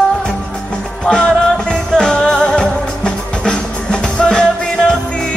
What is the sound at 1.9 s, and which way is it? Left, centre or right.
Music, centre.